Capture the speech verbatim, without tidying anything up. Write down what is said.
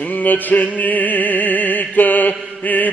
Не чиніте і.